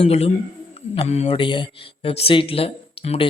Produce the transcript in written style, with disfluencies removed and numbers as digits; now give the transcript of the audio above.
நம்முடைய வெப்சைட்டில் நம்முடைய.